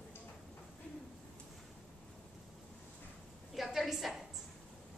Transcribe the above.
You got 30 seconds.